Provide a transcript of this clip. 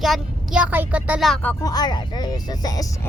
Kaya kay katalaka kung ara sa SM.